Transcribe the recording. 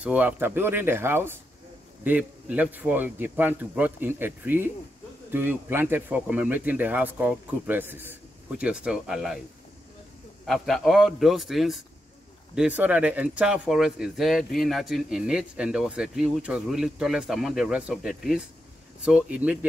So after building the house, they left for Japan to brought in a tree to be planted for commemorating the house called Cupressus, which is still alive. After all those things, they saw that the entire forest is there doing nothing in it, and there was a tree which was really tallest among the rest of the trees. So it made